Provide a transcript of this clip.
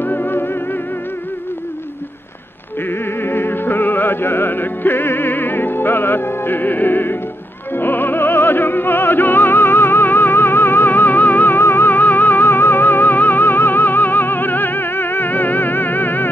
És legyen kék felettünk a nagy magyar.